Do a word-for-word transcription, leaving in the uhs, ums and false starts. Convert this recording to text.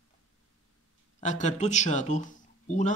Accartocciato una.